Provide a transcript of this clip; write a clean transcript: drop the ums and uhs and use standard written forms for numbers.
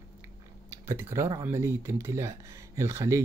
فتكرار عملية امتلاء الخلية.